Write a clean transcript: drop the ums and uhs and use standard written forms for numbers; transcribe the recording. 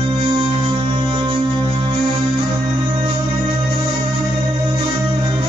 (no speech)